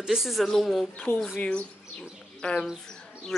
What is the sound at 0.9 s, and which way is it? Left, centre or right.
Speech, left.